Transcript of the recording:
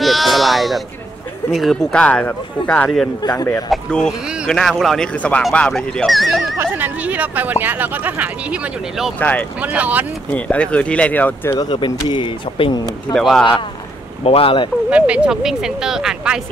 เหตุอันตรายแบบ นี่คือผู้กล้าครับผู้กล้าที่เดินกลางแดดดูคือหน้าพวกเรานี่คือสว่างวาบเลยทีเดียว ซึ่งเพราะฉะนั้นที่ที่เราไปวันนี้เราก็จะหาที่ที่มันอยู่ในร่ม ใช่ มันร้อน นี่อันนี้คือที่แรกที่เราเจอก็คือเป็นที่ช้อปปิ้งที่แบบว่า บอกว่าอะไร มันเป็น shopping center อ่านป้ายสิ.